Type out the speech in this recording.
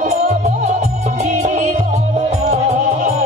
Giribar.